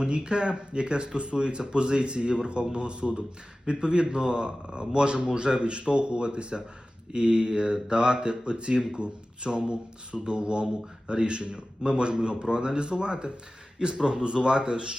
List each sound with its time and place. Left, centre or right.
0.3 s speech: right